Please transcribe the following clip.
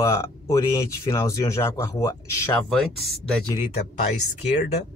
Oriente, finalzinho já com a rua Chavantes, da direita para a esquerda.